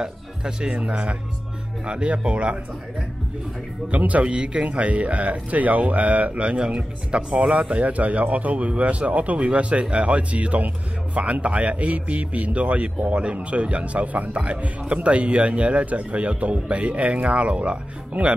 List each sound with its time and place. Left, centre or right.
0.0 s speech: centre
3.9 s speech: right